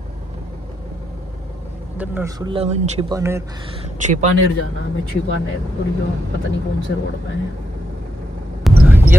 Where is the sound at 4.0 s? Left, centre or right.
Right.